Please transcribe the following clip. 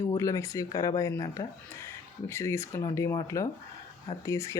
ఊర్లో మిక్సీ ఖరాబ్ అయిందంట. మిక్సీ తీసుకున్నాం డీమార్ట్లో. అది తీసుకు.